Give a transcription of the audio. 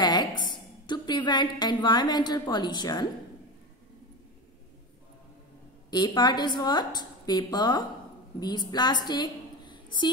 Bags to prevent environmental pollution. A part is what? Paper. B is plastic. C.